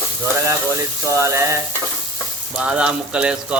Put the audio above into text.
దొరగా గోలించుకోవాలి. బాదం ముక్కలు వేసుకోవాలి.